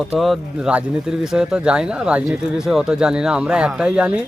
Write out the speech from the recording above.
অত রাজনীতির বিষয়ে তো যাই না, রাজনীতির বিষয়ে অত জানি না, আমরা একটাই জানি।